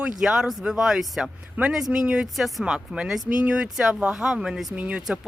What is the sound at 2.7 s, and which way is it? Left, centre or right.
Speech, centre.